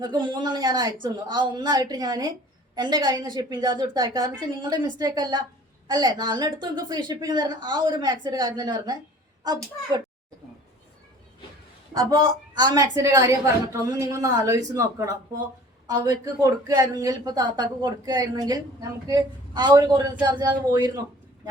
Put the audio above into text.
നിങ്ങൾക്ക് മൂന്നെണ്ണം ഞാൻ അയച്ചു തന്നു. ആ ഒന്നായിട്ട് ഞാൻ എന്റെ കയ്യിൽ നിന്ന് ഷിപ്പിംഗ് ചാർജ് കൊടുത്ത് അയക്കാം. കാരണം വെച്ചാൽ നിങ്ങളുടെ മിസ്റ്റേക്ക് അല്ല, അല്ലേ? നാലെണ്ണം എടുത്ത് നിങ്ങൾക്ക് ഫ്രീ ഷിപ്പിംഗ് തരണം. ആ ഒരു മാക്സിയുടെ കാര്യം തന്നെ പറഞ്ഞത്. അപ്പോൾ ആ മാക്സിന്റെ കാര്യം പറഞ്ഞിട്ടൊന്ന് നിങ്ങളൊന്ന് ആലോചിച്ച് നോക്കണം. അപ്പോൾ അവർക്ക് കൊടുക്കുകയായിരുന്നെങ്കിൽ, ഇപ്പോൾ താത്താക്ക് കൊടുക്കുകയായിരുന്നെങ്കിൽ നമുക്ക് ആ ഒരു കൊറിയർ ചാർജ് അത് പോയിരുന്നു.